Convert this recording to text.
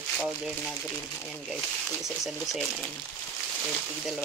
Powder na green. Ayan guys, isa-isang dosena. Ayan. Ayan, tig dalawa.